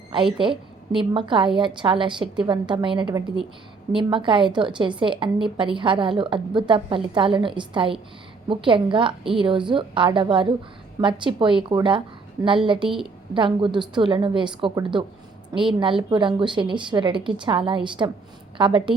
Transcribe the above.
అయితే నిమ్మకాయ చాలా శక్తివంతమైనటువంటిది. నిమ్మకాయతో చేసే అన్ని పరిహారాలు అద్భుత ఫలితాలను ఇస్తాయి. ముఖ్యంగా ఈరోజు ఆడవారు మర్చిపోయి కూడా నల్లటి రంగు దుస్తులను వేసుకోకూడదు. ఈ నలుపు రంగు శనీశ్వరుడికి చాలా ఇష్టం. కాబట్టి.